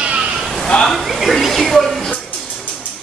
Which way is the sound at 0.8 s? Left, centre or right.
Centre.